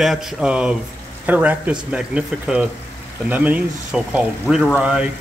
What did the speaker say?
Batch of Heteractis magnifica anemones, so-called ritteri.